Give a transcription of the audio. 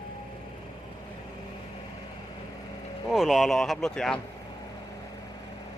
โอ้รอรอครับรถเสียอาม